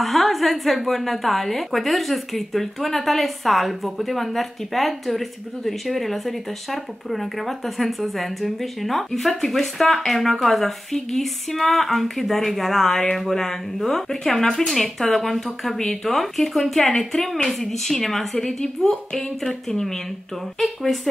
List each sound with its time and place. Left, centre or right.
0.0 s a woman's voice: centre